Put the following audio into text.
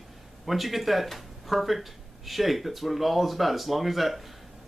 Once you get that perfect shape, that's what it all is about. As long as that